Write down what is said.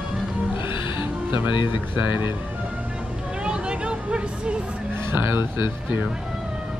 Somebody's excited. They're all Lego horses. Silas is too.